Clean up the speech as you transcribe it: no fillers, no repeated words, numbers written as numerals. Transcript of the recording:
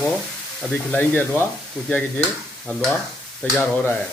वो अभी खिलाएंगे हलवा, कुतिया के लिए हलवा तैयार हो रहा है।